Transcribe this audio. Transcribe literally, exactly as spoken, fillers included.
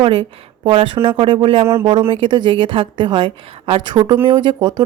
করে পড়াশোনা করে বলে আমার বড় মেয়েকে তো জেগে থাকতে হয়, আর ছোটো মেয়েও যে কত।